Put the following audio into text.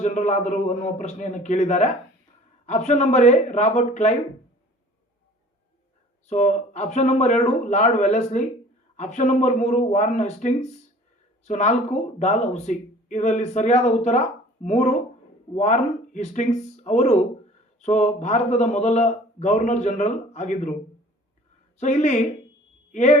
General ಆದರು ಅನ್ನುವ ಪ್ರಶ್ನೆಯನ್ನು ಕೇಳಿದ್ದಾರೆ. Option number A, Robert Clive. So option number 2, Lord Wellesley. Option number 3, Warren Hastings. So 4, doll ಹೌಸಿ. ಇದರಲ್ಲಿ ಸರಿಯಾದ ಉತ್ತರ 3, ವಾರನ್ ಹೇಸ್ಟಿಂಗ್ಸ್ ಅವರು. ಸೊ ಭಾರತದ ಮೊದಲ ಗವರ್ನರ್ ಜನರಲ್ ಆಗಿದ್ದರು. ಸೊ ಇಲ್ಲಿ ಎ.